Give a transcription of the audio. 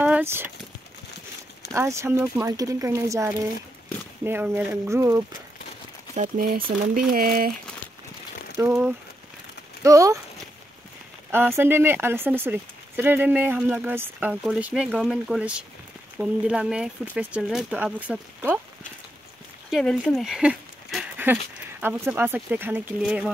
आज हम लोग मार्केटिंग करने जा रहे हैं, मैं और मेरा ग्रुप, साथ में सोनम भी है। तो संडे में, Sunday, sorry, Saturday में हम लोग का कॉलेज में, गवर्नमेंट कॉलेज बोमडिला में फूड फेस्ट चल रहा है, तो आप लोग सबको क्या welcome है। आप लोग सब आ सकते हैं खाने के लिए।